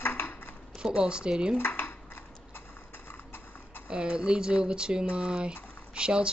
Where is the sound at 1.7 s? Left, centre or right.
Left.